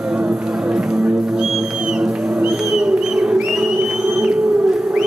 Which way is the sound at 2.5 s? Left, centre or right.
Centre.